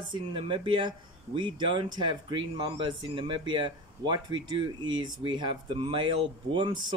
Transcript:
In Namibia, we don't have green mambas in Namibia. What we do is we have the male boomslang.